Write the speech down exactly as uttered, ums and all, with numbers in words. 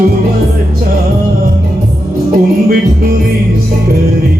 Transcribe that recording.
വരച്ചാലും കുമ്പിട്ടു നിസ്കരി.